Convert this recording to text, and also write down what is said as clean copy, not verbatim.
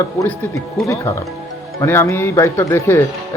পরিস্থিতি খুবই খারাপ। মানে আমি এই বাইকটা দেখে